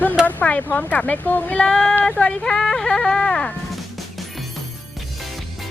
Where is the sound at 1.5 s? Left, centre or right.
Centre.